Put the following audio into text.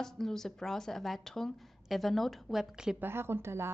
Kostenlose Browser-Erweiterung Evernote Web Clipper herunterladen.